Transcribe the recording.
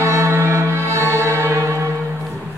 (no speech)